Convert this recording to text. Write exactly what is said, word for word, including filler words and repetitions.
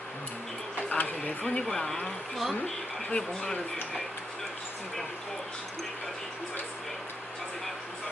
아, 저내 손이구나. 뭐? 저게 뭔가 그랬어. 이거.